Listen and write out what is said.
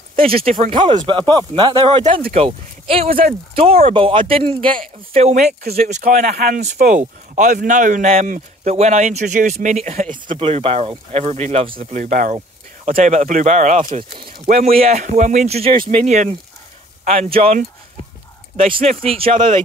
They're just different colours, but apart from that, they're identical. It was adorable. I didn't film it because it was kind of hands full. I've known that when I introduced Minion, it's the blue barrel. Everybody loves the blue barrel. I'll tell you about the blue barrel afterwards. When we introduced Minion and John, they sniffed each other. They